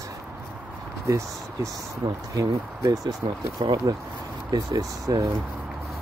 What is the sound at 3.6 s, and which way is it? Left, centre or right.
Speech, right.